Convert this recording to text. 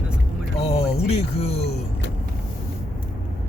우리 그.